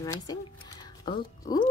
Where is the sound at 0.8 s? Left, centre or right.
Centre.